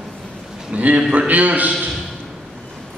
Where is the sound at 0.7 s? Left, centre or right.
Right.